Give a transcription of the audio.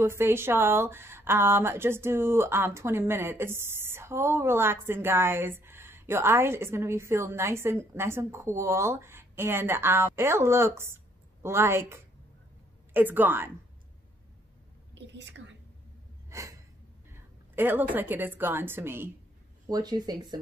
A facial, just do 20 minutes. It's so relaxing, guys. Your eyes is gonna be feel nice and cool, and it looks like it's gone. It is gone. It looks like it is gone to me. What you think,